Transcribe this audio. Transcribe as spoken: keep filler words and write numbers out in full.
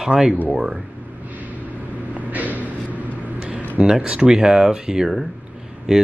Pyroar. Next we have here is